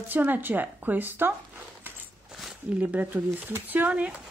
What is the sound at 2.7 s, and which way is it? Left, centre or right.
Speech, centre.